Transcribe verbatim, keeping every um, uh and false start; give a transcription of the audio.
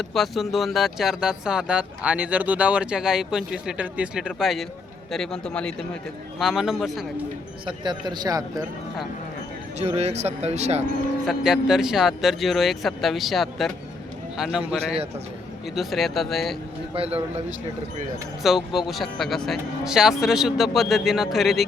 पासून दोन दात, चार दात, सहा दात आणि जर दुधावरच्या गाई पंचवीस लिटर, तीस लिटर पाहिजे तरी पण तुम्हाला इथं मिळते. मामा, नंबर सांगा की. सत्याहत्तर शहात्तर हां झिरो एक सत्तावीस शहात्तर. सत्याहत्तर शहात्तर झिरो एक सत्तावीस शहात्तर हा नंबर आहे. ही दुसऱ्या येताच आहे. ही पहिल्या रोला वीस लिटर पिळल्या. चौक बघू शकता कसा आहे. शास्त्रशुद्ध पद्धतीनं खरेदी.